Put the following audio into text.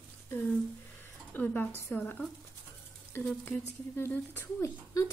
I'm about to fill that up, and I'm going to give him another toy.